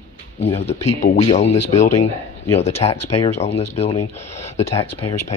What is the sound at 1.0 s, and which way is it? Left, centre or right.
Speech, left.